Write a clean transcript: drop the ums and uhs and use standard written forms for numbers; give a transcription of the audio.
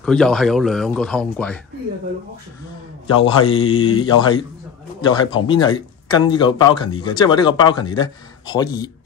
佢又係有兩個趟櫃，又係旁邊係跟呢個 balcony 嘅，即係話呢個 balcony 咧可以。